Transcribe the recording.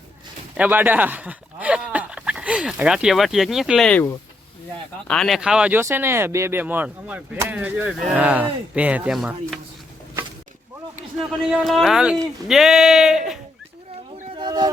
એ બાડા, ગાંઠિયા બાઠિયા ક્યાંથી લઈ આવ્યો? આને ખાવા જોશે ને બે બે મણ. હા, ભે તેમાં. બોલો કૃષ્ણ કનૈયા લાલ જય.